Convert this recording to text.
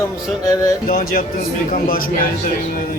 Musun? Evet. Daha önce yaptığınız bir kan bağışı veya.